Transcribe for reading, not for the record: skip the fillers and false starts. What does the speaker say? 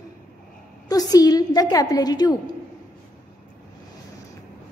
to seal the capillary tube.